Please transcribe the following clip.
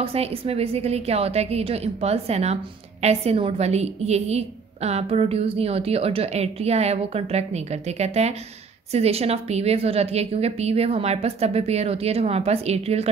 है। इसमें बेसिकली क्या होता है कि ये जो इम्पल्स है ना ऐसे नोड वाली, यही प्रोड्यूस नहीं होती और जो एट्रिया है वो कंट्रैक्ट नहीं करते। कहते हैं cessation of P waves हो जाती है, क्योंकि पी वेव हमारे पास तब अपेयर होती है जब हमारे पास एट्रियल।